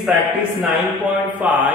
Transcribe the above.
Practice 9.5.